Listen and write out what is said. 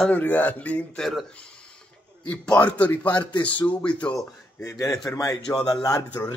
Un rigore all'Inter. Il Porto riparte subito, viene fermato il gioco dall'arbitro.